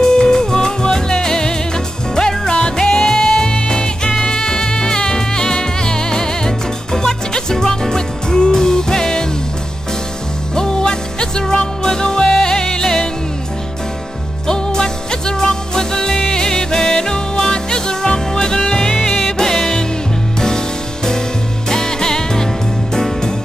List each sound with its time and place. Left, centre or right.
0.0 s music: left
3.3 s music: left
10.5 s music: left
14.5 s music: left